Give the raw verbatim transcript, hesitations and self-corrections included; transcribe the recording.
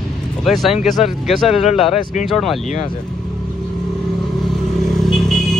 और भाई साइम कैसा कैसा रिजल्ट आ रहा है? स्क्रीनशॉट मार लिए यहाँ से।